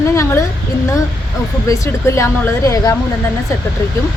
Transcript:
ഞങ്ങൾ ഇന്ന് food waste എടുക്കില്ല എന്നുള്ളത് രേഖാമൂലം തന്നെ സെക്രട്ടറിക്കും.